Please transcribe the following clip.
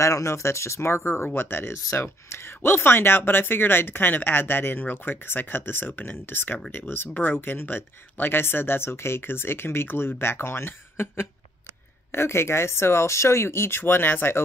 I don't know if that's just marker or what that is, so we'll find out, but I figured I'd kind of add that in real quick because I cut this open and discovered it was broken, but like I said, that's okay because it can be glued back on. Okay guys, so I'll show you each one as I